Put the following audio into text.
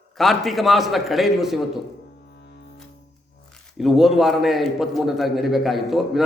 ಕಾರ್ತೀಕ ಮಾಸದ ಕಡೆ ದಿವಸ ಇವತ್ತು. ಇದು ಹೋದ ವಾರನೇ 23ನೇ ತಾರೀಕು ನಡಿಬೇಕಾಗಿತ್ತು.